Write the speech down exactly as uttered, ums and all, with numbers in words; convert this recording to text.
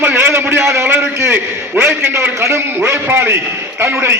எழுத முடியாத அளவிற்கு உழைக்கின்ற ஒரு கடும் உழைப்பாளி. தன்னுடைய.